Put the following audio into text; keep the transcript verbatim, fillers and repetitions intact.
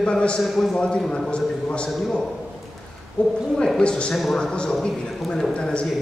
Debbano essere coinvolti in una cosa più grossa di loro. Oppure, questo sembra una cosa orribile, come l'eutanasia.